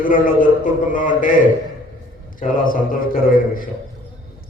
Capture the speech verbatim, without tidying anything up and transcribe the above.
పిడుగురాళ్ళలో జరుపుకుంటున్నాం అంటే చాలా సంతోషకరమైన విషయం.